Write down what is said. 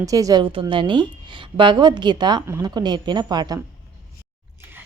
మంచే జరుగుతుందని భగవద్గీత మనకు నేర్పిన పాఠం.